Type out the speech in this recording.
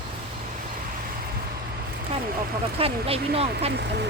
คั่นออก เขาก็คั่นไว้พี่น้อง คั่นอัน